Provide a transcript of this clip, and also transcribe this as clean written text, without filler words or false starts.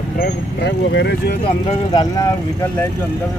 Truck वगैरह जो है तो अंदर से डालना, व्हीकल लाइन जो अंदर से।